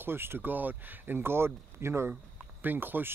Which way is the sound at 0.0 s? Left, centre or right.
Right.